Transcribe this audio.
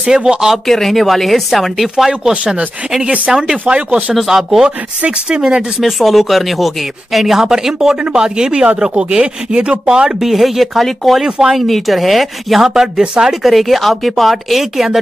है वो आपके रहने वाले हैं 75 क्वेश्चंस एंड ये 75 क्वेश्चंस आपको 60 मिनट्स में सॉल्व करनी होगी। एंड यहां पर इंपॉर्टेंट बात ये भी याद रखोगे, ये जो पार्ट बी है ये खाली क्वालिफाइंग नेचर है, यहां पर डिसाइड करेंगे आपके पार्ट ए के अंदर।